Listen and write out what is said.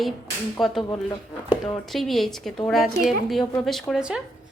কত বললো তো 3 BHK। তো ওরা আজকে গৃহপ্রবেশ করেছে।